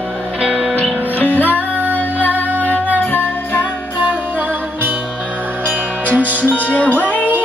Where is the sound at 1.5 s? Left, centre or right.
Right.